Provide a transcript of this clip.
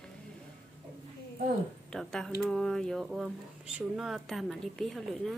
Rau tas hauv no yuav ua su noj tag mam li pib hauj lwm na.